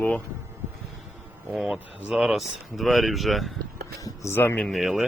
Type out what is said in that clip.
От, зараз двері вже замінили.